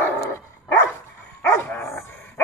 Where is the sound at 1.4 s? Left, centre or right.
Left.